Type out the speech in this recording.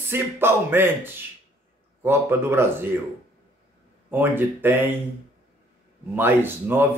Principalmente Copa do Brasil, onde tem mais 9